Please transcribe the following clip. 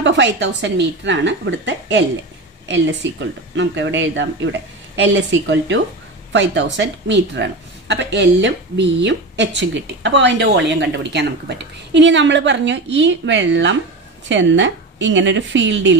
അപ്പോൾ 5000 മീറ്റർ ആണ് ഇവിടുത്തെ L. L is equal to, നമുക്ക് എവിടെ എഴുതാം? ഇവിടെ L is equal to 5000 metre ആണ്. അപ്പോൾ എല്ലും ബിയും എച്ചും കിട്ടി. അപ്പോൾ അതിന്റെ വോളിയം കണ്ടുപിടിക്കാൻ നമുക്ക് പറ്റും. ഇനി നമ്മൾ പറഞ്ഞു ഈ വെള്ളം ചെന്ന് ഇങ്ങനൊരു ഫീൽഡിൽ